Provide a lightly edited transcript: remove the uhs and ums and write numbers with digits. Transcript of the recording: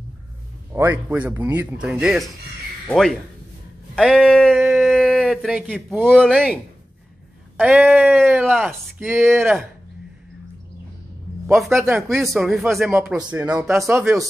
Olha que coisa bonita um trem desse. Olha. Ê, trem que pula, hein? Ê, lasqueira. Pode ficar tranquilo, só não vim fazer mal pra você não, tá? Só ver o